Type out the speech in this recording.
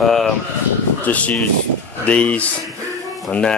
Just use these on that.